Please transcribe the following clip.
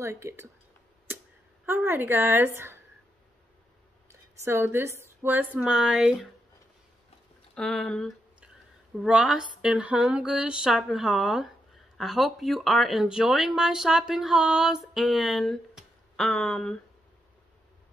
Like it. Alrighty, guys. So this was my Ross and HomeGoods shopping haul. I hope you are enjoying my shopping hauls, and